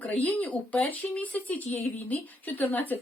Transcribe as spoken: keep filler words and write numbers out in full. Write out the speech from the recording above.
Україні у перші місяці тієї війни чотирнадцять.